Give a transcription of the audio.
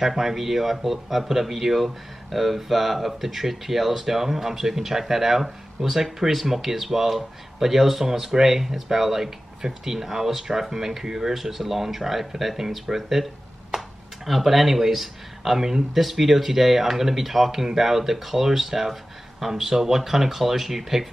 Check my video. I put a video of the trip to Yellowstone, so you can check that out. It was like pretty smoky as well, but Yellowstone was great. It's about like 15 hours drive from Vancouver, so it's a long drive, but I think it's worth it. But anyways, in this video today, I'm gonna be talking about the color stuff. So what kind of colors you pick.